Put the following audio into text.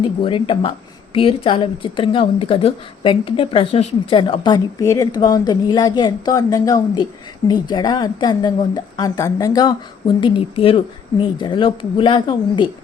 గోరింటమ్మ. పేరు చాలా విచిత్రంగా ఉంది కదూ. వెంటనే ప్రశంసించాను. అబ్బా, నీ పేరు ఎంత బాగుందో, నీలాగే ఎంతో అందంగా ఉంది. నీ జడ అంతే అందంగా ఉంది, అంత అందంగా ఉంది నీ పేరు. నీ జడలో పువ్వులాగా ఉంది.